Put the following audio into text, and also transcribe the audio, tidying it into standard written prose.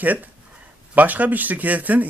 Başka bir şirketin.